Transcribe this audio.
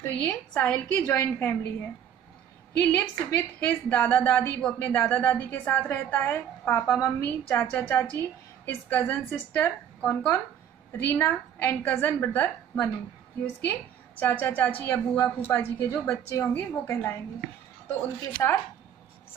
तो ये साहिल की जॉइंट फैमिली है। He lives with his दादा दादी, वो अपने दादा दादी के साथ रहता है। पापा मम्मी, चाचा चाची, his cousin sister, कौन कौन? Reena and cousin brother Manu. ये उसके चाचा चाची या बुआ फूफा जी के जो बच्चे होंगे वो कहलाएंगे। तो उनके साथ।